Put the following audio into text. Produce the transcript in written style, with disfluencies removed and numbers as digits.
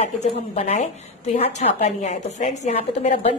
ताकि जब हम बनाए तो यहाँ छापा नहीं आए। तो फ्रेंड्स यहाँ पे तो मेरा बन